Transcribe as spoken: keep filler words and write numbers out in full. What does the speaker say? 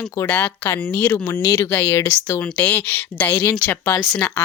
కూడా కన్నీరు మున్నీరుగా ఏడుస్తూ ఉంటే ధైర్యం చెప్పాల్సిన.